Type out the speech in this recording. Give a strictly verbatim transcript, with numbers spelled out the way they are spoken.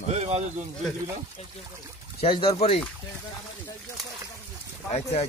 শেষ দেওয়ার পরেই। আচ্ছা।